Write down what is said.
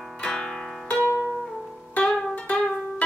(no speech)